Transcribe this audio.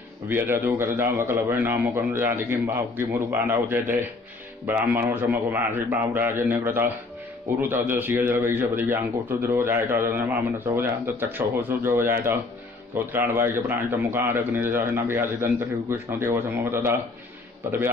व्यदतु करदा वकलवर्णामुखं जातिकिं बाहुकिमुरुपानौचेते ब्राह्मणो समकुमासी बाहुराजन्यकृत उरुतदस्य जलवैषपतिव्याङ्कुशुद्रो जायत मामनसो जात सुजो जायत श्रोत्राण्वाय प्राणमुखारग्निर्नभ्यासिदन्तर्कृष्णदेव समवतदा। पदव्या।